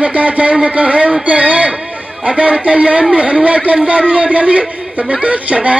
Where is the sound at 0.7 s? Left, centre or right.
Right.